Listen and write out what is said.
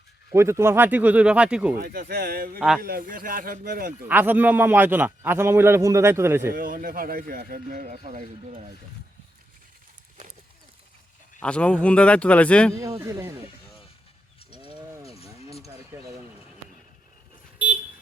কই তো তোমার ফাটি কই? তোর ফাটি কই? আসাদ মামু আইতো না, আসাদ মামু ইলারে ফোন দিয়ে দায়িত্ব চালাইছে। আসাদ মামু ফোন দিয়ে দায়িত্ব চালাইছে।